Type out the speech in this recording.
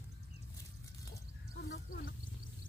Không nó.